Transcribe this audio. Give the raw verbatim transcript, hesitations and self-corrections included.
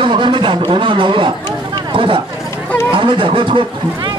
Arma jaan ona naura. Kota. Arma jaan kot kot.